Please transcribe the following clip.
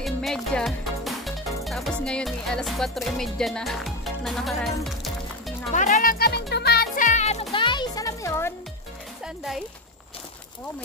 Media. Tapos ngayon eh, alas 4:30 na nakaraan. Para lang kaming dumaan sa ano guys, alam mo yun? Saan, Day? Oh, may